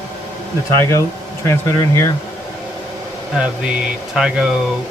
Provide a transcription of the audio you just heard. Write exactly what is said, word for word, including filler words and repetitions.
The Tigo transmitter in here. I have the Tigo.